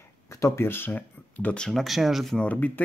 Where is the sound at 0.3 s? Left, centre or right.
Left.